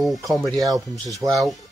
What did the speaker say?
All comedy albums as well.